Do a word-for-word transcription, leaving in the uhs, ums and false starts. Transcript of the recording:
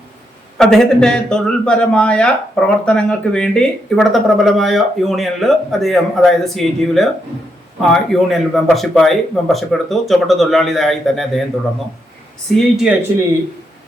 അദ്ദേഹത്തിന്റെ തൊഴിൽപരമായ പ്രവർത്തനങ്ങൾക്ക് വേണ്ടി ഇവിടുത്തെ പ്രബലമായ യൂണിയനിൽ അദ്ദേഹം, അതായത് C I T യുവിൽ union മെമ്പർഷിപ്പായി membership എടുത്തു. ചുമട്ട് തൊഴിലാളിയായി തന്നെ അദ്ദേഹം തുടർന്നു. C I T actually.